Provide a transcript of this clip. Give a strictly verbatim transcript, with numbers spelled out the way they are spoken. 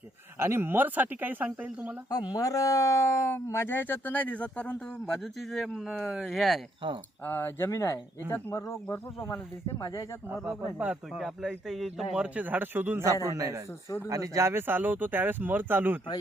आणि मरसाठी काही सांगता येईल तुम्हाला? हो, मर अं, माझ्या ह्याच्यात तर नाही दिसत, परंतु बाजूची जे म, हे आहे हा अं, जमीन आहे, याच्यात मर रोग भरपूर प्रमाणात दिसते. माझ्या ह्याच्यात मर रोग नाही आपण पाहतो की आपल्या इथे इथं नाही, मरचे झाड शोधून सापडून नाही राहिले. शो- शोधूनच नाही. आणि ज्यावेळेस आलो होतो त्यावेळेस मर चालू होती.